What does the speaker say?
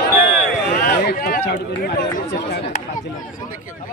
Touch out କରି ମାରିବାକୁ ଚେଷ୍ଟା ବାଜିଲା।